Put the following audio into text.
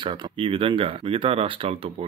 ఈ విధంగా మిగతా రాష్ట్రాలతో.